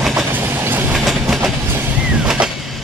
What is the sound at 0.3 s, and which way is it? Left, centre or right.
Train, right.